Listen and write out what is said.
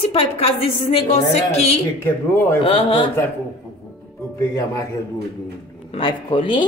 Pai, por causa desses negócios aqui. Que quebrou, aí eu fui cortar eu peguei a máquina do Mas ficou lindo.